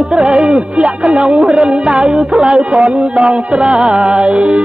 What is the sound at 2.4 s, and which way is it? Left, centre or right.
Music, centre.